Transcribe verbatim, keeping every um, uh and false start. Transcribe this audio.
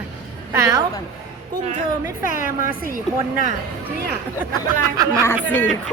แต่ กุ้งเธอไม่แฟร์มาสี่คนน่ะเนี่ย มาสี่